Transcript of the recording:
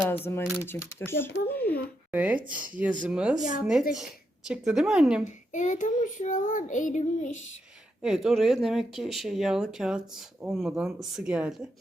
Lazım anneciğim. Dur. Yapalım mı? Evet, yazımız Yaptık. Net çıktı değil mi annem? Evet ama şuralar erimiş. Evet, oraya demek ki şey yağlı kağıt olmadan ısı geldi.